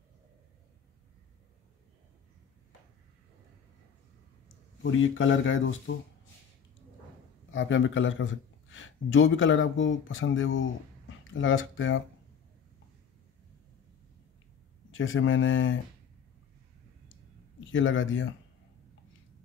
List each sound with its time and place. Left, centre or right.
4.9 s a man's voice: left
7.5 s a man's voice: left
14.9 s a man's voice: left
17.6 s a man's voice: left